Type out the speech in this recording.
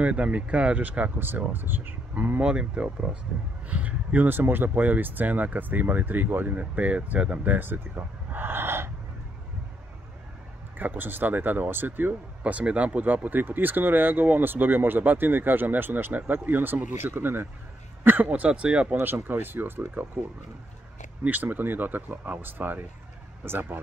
Je da mi kažeš kako se osjećaš. Molim te, oprosti mi. I onda se možda pojavi scena kad ste imali 3 godine, 5, 7, 10 i kao kako sam se tada i tada osetio, pa sam jedan put, dva put, tri put iskreno reagovao, onda sam dobio možda batine i kažem nešto, nešto, ne, tako, i onda sam odlučio kao, ne, ne, od sad se ja ponašam kao i svi ostali, kao cool, ne, ne. Ništa me to nije dotaklo, a u stvari zabole.